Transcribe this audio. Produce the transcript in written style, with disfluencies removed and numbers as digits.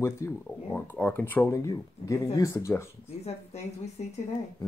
With you or controlling you, giving you suggestions. These are the things we see today.